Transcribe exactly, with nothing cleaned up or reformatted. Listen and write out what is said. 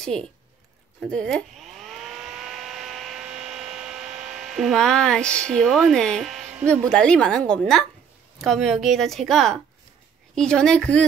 하나, 둘, 셋. 와, 시원해. 근데 뭐 난리 만한 거 없나? 그러면 여기에다 제가 이전에 그